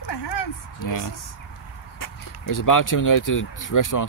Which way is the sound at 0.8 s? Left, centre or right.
Left.